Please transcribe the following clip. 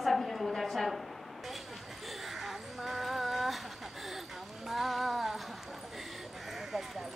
సభ్యులను ఓదార్చారు. అమ్మా అమ్మా.